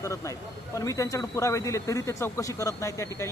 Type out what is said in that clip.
करत नाहीत. पण मी त्यांच्याकडे पुरावे दिले तरी ते चौकशी करत नाहीत त्या ठिकाणी.